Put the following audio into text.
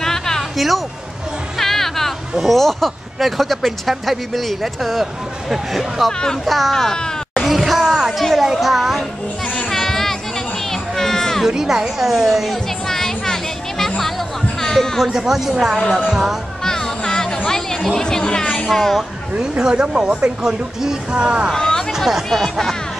ค่ะ กี่ลูก 5ค่ะ โอ้โห นั่นเขาจะเป็นแชมป์ไทยพรีเมียร์ลีกนะเธอ ขอบคุณค่ะ สวัสดีค่ะ ชื่ออะไรคะ สวัสดีค่ะ ชื่อน้องทีมค่ะ อยู่ที่ไหนเอ่ย อยู่เชียงรายค่ะ เรียนอยู่ที่แม่ฟ้าหลวงค่ะ เป็นคนเฉพาะเชียงรายเหรอคะ เปล่าค่ะ แต่ว่าเรียนอยู่ที่เชียงราย อ๋อเธอต้องบอกว่าเป็นคนทุกที่ค่ะ อ๋อ เป็นคนที่ค่ะ